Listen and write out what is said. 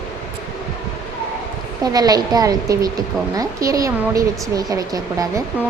இப்போ இதை லைட்டாக அழுத்தி விட்டுக்கோங்க. கீரையை மூடி வச்சு வேக வைக்கக்கூடாது.